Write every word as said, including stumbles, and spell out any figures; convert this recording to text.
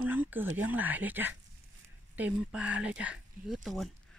ำลังเกิดยังหลายเลยจ้ะ เต็มป่าเลยจ้ะนี่คือตวน